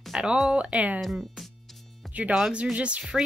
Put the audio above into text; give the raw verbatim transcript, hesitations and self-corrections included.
at all, and your dogs are just free.